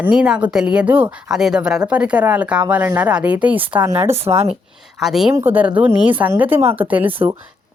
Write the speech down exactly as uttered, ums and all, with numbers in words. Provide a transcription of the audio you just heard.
అన్నీ నాకు తెలియదు, అదేదో వ్రత పరికరాలు కావాలన్నారు, అదైతే ఇస్తా అన్నాడు స్వామి. అదేం కుదరదు, నీ సంగతి మాకు తెలుసు.